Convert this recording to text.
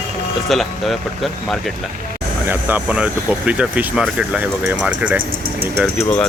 तर चला, जाऊया पटकन मार्केटला. आणि आता आपण आलो तो कोपरीच्या फिश मार्केटला. हे बघा, हे मार्केट आहे आणि गर्दी बघा.